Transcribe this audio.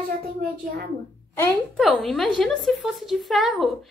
Já tem medo de água. É, então, imagina se fosse de ferro.